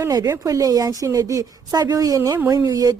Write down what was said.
နယ်တွင် ဖွင့်လှစ်ရန်ရှိနေသည့် စိုက်ပျိုးရေးနှင့်မွေးမြူရေး။